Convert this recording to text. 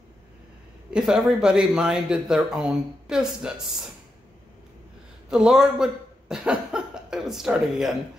If everybody minded their own business, the Lord would, I would start again.